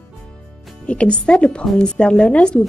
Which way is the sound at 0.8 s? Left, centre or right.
Centre.